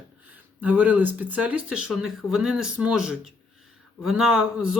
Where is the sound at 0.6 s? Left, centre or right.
Centre.